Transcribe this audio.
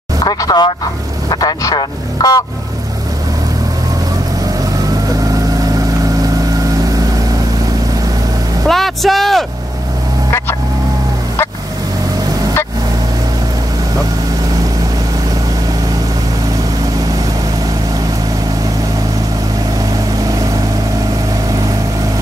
Quick start. Attention. Go. Plaatsen! Tik. Tik. Tik.